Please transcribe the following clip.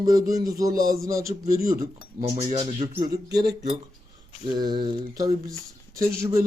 Böyle doyunca zorla ağzını açıp veriyorduk mamayı, yani döküyorduk. Gerek yok. Tabii biz tecrübeli.